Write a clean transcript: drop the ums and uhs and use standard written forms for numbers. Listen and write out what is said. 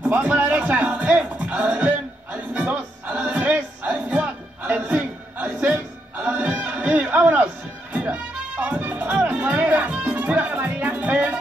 Vamos a la derecha. En 2, 3, 4, en 5, 6. Y vámonos. Mira. Ahora, mira. Mira.